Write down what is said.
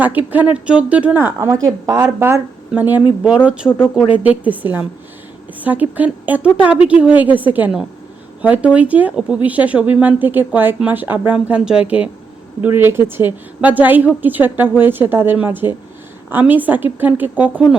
সাকিব খানের চোখ দুটো না আমাকে বারবার মানে আমি বড় ছোট করে দেখতেছিলাম। সাকিব খান এতটা আবেগী হয়ে গেছে কেন? হয়তো ওই যে অপু বিশ্বাস অভিমান থেকে কয়েক মাস আব্রাহাম খান জয়কে দূরে রেখেছে, বা যাই হোক কিছু একটা হয়েছে তাদের মাঝে। আমি সাকিব খানকে কখনো